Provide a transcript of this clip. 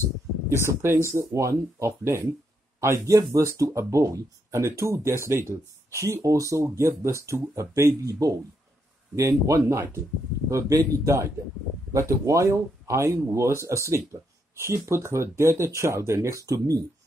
Explains one of them. I gave birth to a boy, and 2 days later, she also gave birth to a baby boy. Then one night, her baby died. But while I was asleep, she put her dead child next to me.